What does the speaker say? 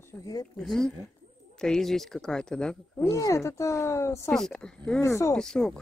Это известь какая-то, да? Нет, это sand. Песок. Песок.